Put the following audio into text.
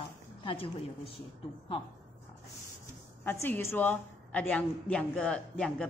它就会有个斜度哈。那至于说两个。